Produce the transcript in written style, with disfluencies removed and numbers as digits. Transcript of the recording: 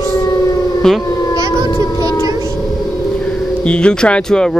Can I go to pictures? You trying to